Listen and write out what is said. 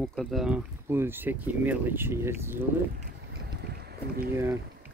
Когда будут всякие мелочи, я сделаю. Я.